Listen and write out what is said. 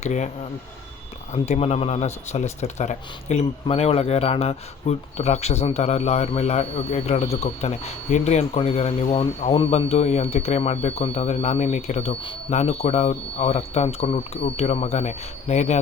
ಅಂತಿಮ ನಮನನ ಸಲ್ಲಿಸ್ತಿರ್ತಾರೆ. ಇಲ್ಲಿ ಮನೆಯೊಳಗೆ ರಾಣ ರಾಕ್ಷಸನ ಥರ ಲಾಯರ್ ಮೇಲೆ ಎಗರಾಡೋದಕ್ಕೆ ಹೋಗ್ತಾನೆ. ಏನ್ರಿ ಅಂದ್ಕೊಂಡಿದ್ದೀರ ನೀವು? ಅವ್ನು ಬಂದು ಈ ಅಂತ್ಯಕ್ರಿಯೆ ಮಾಡಬೇಕು ಅಂತಂದರೆ ನಾನೇನಕ್ಕಿರೋದು? ನಾನು ಕೂಡ ಅವ್ರ ರಕ್ತ ಹಂಚ್ಕೊಂಡು ಹುಟ್ಟಿರೋ ಮಗನೇ. ನೇರನೇ.